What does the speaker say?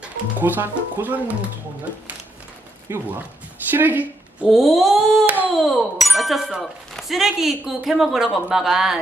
고사리? 고사리는 저건데? 이거 뭐야? 시래기? 오, 맞췄어. 시래기 국 해먹으라고 엄마가.